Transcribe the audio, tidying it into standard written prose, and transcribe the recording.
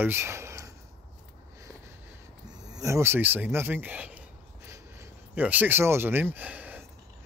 What's he seen? Nothing. Yeah, 6 eyes on him.